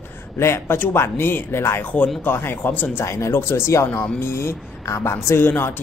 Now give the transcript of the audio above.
ແລະ ປັດຈຸບັນນີ້ຫຼາຍໆຄົນກໍໃຫ້ຄວາມສົນໃຈໃນໂລກໂຊຊຽວເນາະ ມີບາງສື່ເນາະ ທ